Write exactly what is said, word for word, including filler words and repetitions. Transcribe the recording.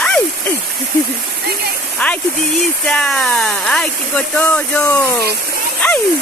Ai! Ai, que delícia! Ai, que gostoso! Ai!